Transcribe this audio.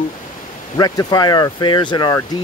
rectify our affairs and our